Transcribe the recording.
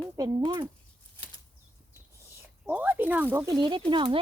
มันเป็นแมง โอ้ยพี่น้องดกอีหลีเด้พี่น้องเอ้ย